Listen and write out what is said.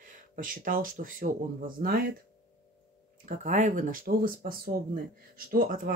Посчитал, что все он вас знает, какая вы, на что вы способны, что от вас.